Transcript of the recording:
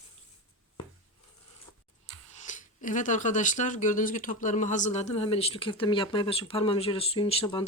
Evet arkadaşlar, gördüğünüz gibi toplarımı hazırladım. Hemen içli köftemi yapmaya başlıyorum. Parmağımı şöyle suyun içine bandırıyorum.